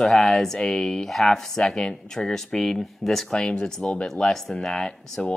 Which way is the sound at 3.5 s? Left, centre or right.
Centre.